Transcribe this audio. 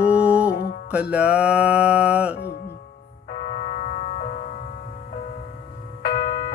Ka lang.